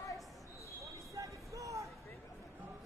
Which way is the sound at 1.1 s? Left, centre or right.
Right.